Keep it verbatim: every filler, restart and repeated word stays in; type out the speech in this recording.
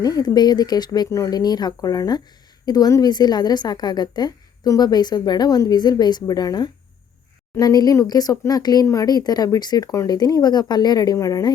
ಇದು ಬೇಯೋದಕ್ಕೆ ಎಷ್ಟು ಬೇಕು ನೋಡಿ ನೀರು ಹಾಕ್ಕೊಳ್ಳೋಣ. ಇದು ಒಂದು ವಿಸಿಲ್ ಆದರೆ ಸಾಕಾಗತ್ತೆ, ತುಂಬ ಬೇಯಿಸೋದು ಬೇಡ, ಒಂದು ವಿಸಿಲ್ ಬೇಯಿಸ್ಬಿಡೋಣ. ನಾನಿಲ್ಲಿ ನುಗ್ಗೆ ಸೊಪ್ಪನ್ನ ಕ್ಲೀನ್ ಮಾಡಿ ಈ ಥರ ಬಿಡಿಸಿಟ್ಕೊಂಡಿದ್ದೀನಿ. ಇವಾಗ ಪಲ್ಯ ರೆಡಿ ಮಾಡೋಣ.